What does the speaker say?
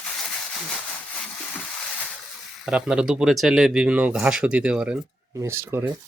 আর আপনারা দুপুরে চাইলে বিভিন্ন ঘাসও দিতে পারেন মিক্সড করে।